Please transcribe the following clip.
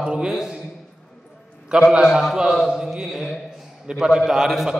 Mkurugenzi, kabla ya hatua zingine nipate taarifa.